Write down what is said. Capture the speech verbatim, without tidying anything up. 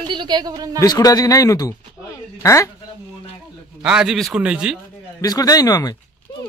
Biscuit ଆଜି ନେଇନୁ ତୁ? ହେଁ, ହଁ, ଆଜି ବିସ୍କୁଟ ନେଇଛି। ବିସ୍କୁଟ ଦେଇନୁ ଆମେ।